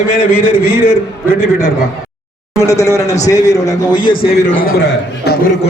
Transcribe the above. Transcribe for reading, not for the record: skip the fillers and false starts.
வீரர் வீரர் வெற்றி பெற்றார்ப்பா. தலைவர் அண்ணன் சேவியர் வழங்கும் ஒய்ய சேவியர் வழங்கும் ஒரு.